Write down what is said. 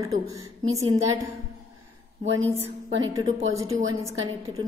2 means in that one is connected to positive, one is connected to.